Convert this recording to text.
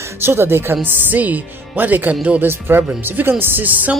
so that they can see what they can do with these problems. If you can see some.